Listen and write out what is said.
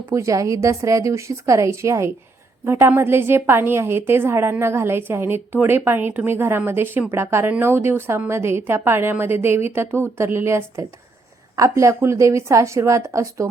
पूजा ही दसऱ्या दिवशीच करायची आहे. घटामधले जे पाणी आहे ते झाडांना घालायचे आहे आणि थोडे पाणी तुम्ही घरामध्ये शिंपडा, कारण 9 दिवसांमध्ये त्या पाण्यामध्ये देवी तत्व उतरलेले असतात. आपल्या कुलदेवीचा आशीर्वाद असतो.